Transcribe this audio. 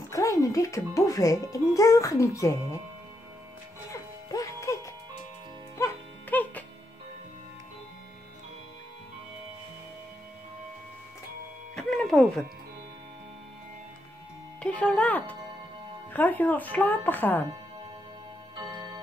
Kleine dikke boef, hè? Een deugnietje, hè? Ja, daar, kijk. Daar, kijk. Ga maar naar boven. Het is al laat. Ga je wel slapen gaan?